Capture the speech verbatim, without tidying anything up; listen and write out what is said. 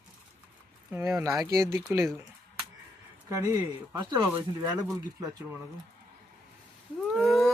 మేము నాకే దిక్కు లేదు. కానీ ఫస్ట్ బాబా, వాల్యుబుల్ గిఫ్ట్లు వచ్చాడు మనకు.